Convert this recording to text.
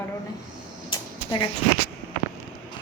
কারণে। দেখাচ্ছি।